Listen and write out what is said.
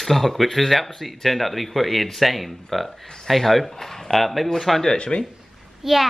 Vlog, which was absolutely turned out to be pretty insane, but hey ho. Maybe we'll try and do it, shall we? Yeah.